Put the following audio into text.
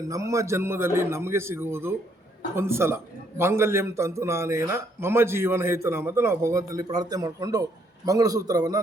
ನಮ್ಮ ಜನ್ಮದಲ್ಲಿ ನಮಗೆ ಸಿಗುವುದು ಒಂದು ಸಲ. ಮಾಂಗಲ್ಯಂ ತಂತು ನಾನೇನ ಮಮ ಜೀವನ ಹೇತುನ ಅಂತ ನಾವು ಭಗವಂತನಲ್ಲಿ ಪ್ರಾರ್ಥನೆ ಮಾಡಿಕೊಂಡು ಮಂಗಳಸೂತ್ರವನ್ನು.